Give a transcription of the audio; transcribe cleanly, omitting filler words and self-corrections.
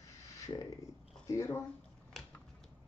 Shea Theodore.